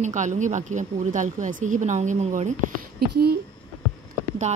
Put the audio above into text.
निकालूंगी, बाकी मैं पूरी दाल को ऐसे ही बनाऊंगी मंगोड़े, क्योंकि दाल।